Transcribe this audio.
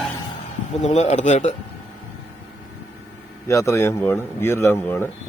അപ്പം നമ്മൾ അടുത്തതായിട്ട് യാത്ര ചെയ്യാൻ പോവാണ്, ഗിയറിടാൻ പോവാണ്.